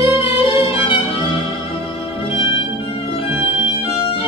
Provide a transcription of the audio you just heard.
(no speech)